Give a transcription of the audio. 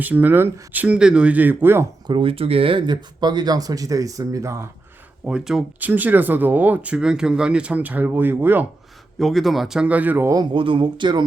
보시면은 침대 놓여져 있고요. 그리고 이쪽에 이제 붙박이장 설치되어 있습니다. 이쪽 침실에서도 주변 경관이 참 잘 보이고요. 여기도 마찬가지로 모두 목재로.